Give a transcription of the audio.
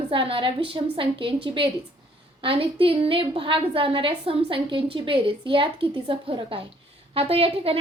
जाणाऱ्या विषम संख्येची बेरीज आणि 3ने भाग जाणाऱ्या समसंख्येची बेरीज यात कितीचा फरक आहे? आता या ठिकाणी.